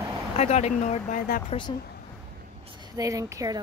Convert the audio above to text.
I got ignored by that person. They didn't care to.